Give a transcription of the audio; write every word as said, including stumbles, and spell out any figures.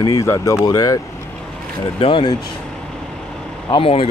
These I double that. And the dunnage, I'm only